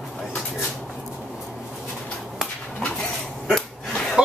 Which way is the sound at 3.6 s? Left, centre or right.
Centre.